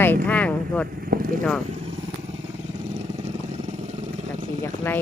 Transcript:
กล้ทางรถพี่น้อง ก็สิอยากไล่